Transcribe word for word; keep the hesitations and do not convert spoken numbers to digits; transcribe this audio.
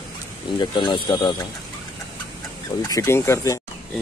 Injector noise कर रहा था। तो अभी फिटिंग करते हैं।